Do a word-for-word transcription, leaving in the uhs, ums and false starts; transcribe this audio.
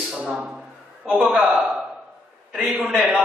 తీసుకుందాం. ఒక్కొక్క ట్రీకి ఉండే.